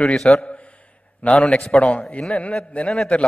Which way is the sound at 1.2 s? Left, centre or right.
Left.